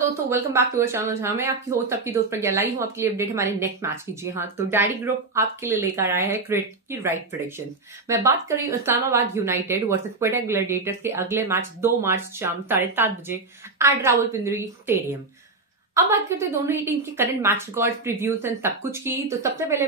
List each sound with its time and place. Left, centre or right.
0.0 s a woman's voice: centre